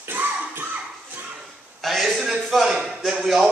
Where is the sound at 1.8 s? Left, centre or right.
Centre.